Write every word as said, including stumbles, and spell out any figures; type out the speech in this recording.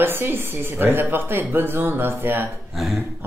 Reçu ici, c'est très important, il y a de bonnes ondes dans ce théâtre. Hein.